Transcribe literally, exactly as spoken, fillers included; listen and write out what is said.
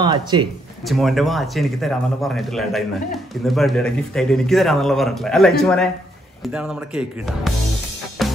വാച്ചേ ഇച്ചുമോന്റെ watch എനിക്ക് തരാന്നാണ് പറഞ്ഞിട്ടില്ല ഏട്ടാ. ഇന്ന് ഇന്ന് ബർത്ത്ഡേയുടെ ഗിഫ്റ്റ് ആയിട്ട് എനിക്ക് തരാന്നുള്ള പറഞ്ഞിട്ടില്ല അല്ല ഇച്ചുമോനെ? ഇതാണ് നമ്മുടെ കേക്ക് കേട്ടാ.